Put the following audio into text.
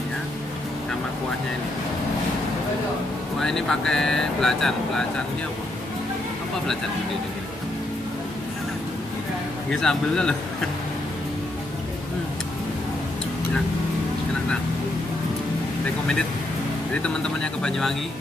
Ya, sama kuahnya ini. Kuah ini pakai belacan. Belacan ini apa? Apa belacan ini? Ini sambal kalau. Enak, enak, nah. Recommended. Jadi teman-teman yang ke Banyuwangi.